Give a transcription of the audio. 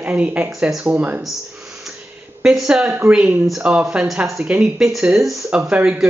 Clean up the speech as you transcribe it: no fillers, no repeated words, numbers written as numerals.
Any excess hormones. Bitter greens are fantastic. Any bitters are very good.